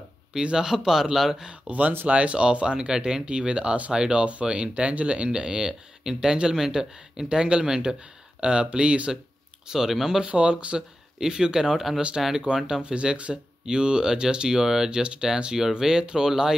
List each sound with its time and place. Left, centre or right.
0.3 s speech: centre
1.5 s speech: right
9.7 s speech: centre
10.2 s speech: right
11.1 s speech: centre
11.7 s speech: centre
12.5 s speech: right